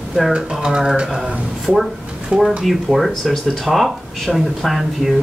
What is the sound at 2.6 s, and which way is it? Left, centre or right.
Speech, centre.